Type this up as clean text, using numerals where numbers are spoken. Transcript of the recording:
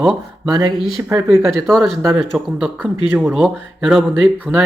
만약에 28불까지 떨어진다면 조금 더 큰 비중으로 여러분들이 분할.